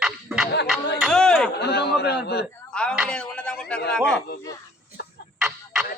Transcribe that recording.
ஏய், உன்னை தான் கூப்பிடுறாங்க. அவங்க கிடையாது, உன்னை தான் கூப்பிட்டாங்க, வாங்க.